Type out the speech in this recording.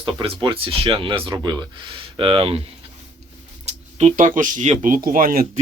При зборці ще не зробили. Тут також є блокування.